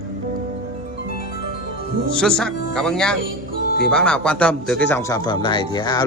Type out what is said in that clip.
Xuất sắc các bác nhá. Thì bác nào quan tâm tới cái dòng sản phẩm này thì hãy.